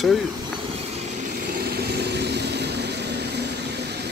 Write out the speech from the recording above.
Two.